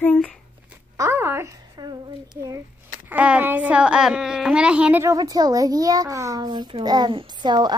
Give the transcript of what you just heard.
Oh, I'm here. I'm gonna hand it over to Olivia. Oh,